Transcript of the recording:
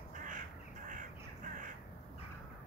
(no speech)